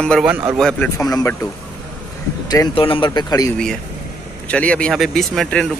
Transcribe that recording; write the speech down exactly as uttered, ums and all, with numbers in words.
Number one और वो है platform number two. Train दो नंबर पे खड़ी हुई है। तो चलिए अभी यहाँ पे बीस मिनट ट्रेन रुक।